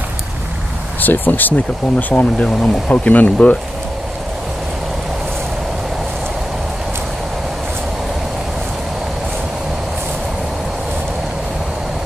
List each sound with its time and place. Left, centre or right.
1.0 s speech: left
2.3 s speech: left